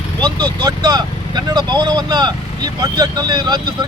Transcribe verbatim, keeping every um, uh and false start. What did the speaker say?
ಒಂದು ದೊಡ್ಡ ಕನ್ನಡ ಭವನವನ್ನ ಈ ಬಜೆಟ್ ನಲ್ಲಿ ರಾಜ್ಯ ಸರ್ಕಾರ.